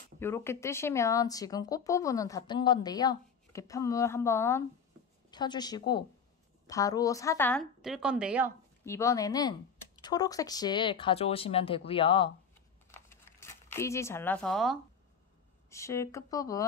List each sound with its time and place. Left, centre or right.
0.2 s a woman's voice: centre
8.8 s speech: centre
12.9 s crumpling: centre
15.7 s speech: centre